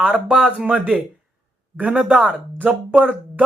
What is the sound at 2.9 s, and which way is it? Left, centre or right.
Speech, right.